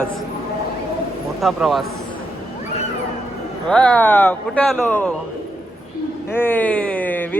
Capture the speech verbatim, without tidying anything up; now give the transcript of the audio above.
मोठा प्रवास. वा, कुठे आलो हे?